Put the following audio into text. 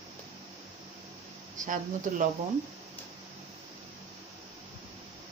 স্বাদ মতো লবণ।